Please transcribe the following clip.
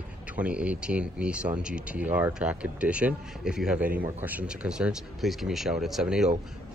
2018 Nissan GTR Track Edition. If you have any more questions or concerns, please give me a shout at 780.